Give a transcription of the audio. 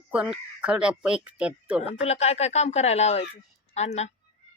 कोण खडं फेकतात तुला? आणि तुला काय काय काम करायला लावायचं अण्णा?